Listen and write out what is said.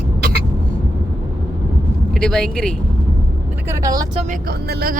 എടി ഭയങ്കരി, നിനക്കൊരു കള്ളച്ചമ്മയൊക്കെ വന്നല്ലോ.